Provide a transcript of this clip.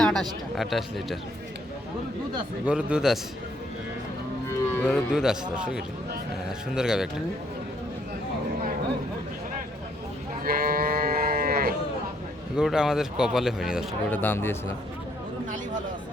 28টা। 28 litre. গরুর দুধ আছে, গরুর দুধ আছে দর্শক। এটা হ্যাঁ, সুন্দর গাবি একটা। গরুটা আমাদের কপালে হয়নি দর্শক, গরুটার দাম দিয়েছিলাম।